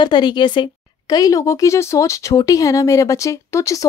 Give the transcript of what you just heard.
तरीके से। कई लोगों की जो सोच छोटी है ना मेरे बच्चे, तुच्छ।